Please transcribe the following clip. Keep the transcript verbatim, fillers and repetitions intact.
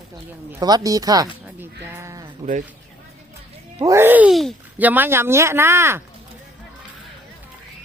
สวัสดีค่ะ สวัสดีจ้า เลย เฮ้ย อย่ามาหยำแยะนะ